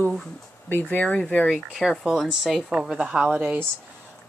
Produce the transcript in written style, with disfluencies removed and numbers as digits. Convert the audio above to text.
Be very, very careful and safe over the holidays.